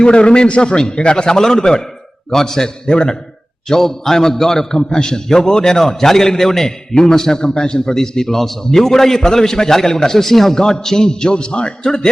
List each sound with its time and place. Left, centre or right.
0.0 s a man's voice: left
3.7 s a man's voice: centre